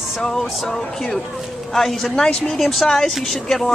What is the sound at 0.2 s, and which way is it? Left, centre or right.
Speech, centre.